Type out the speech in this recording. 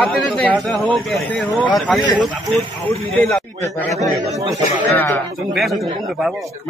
হোক, এসে হোক,